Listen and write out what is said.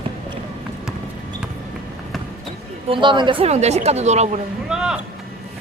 논다는 게 새벽 4시까지 놀아버렸네.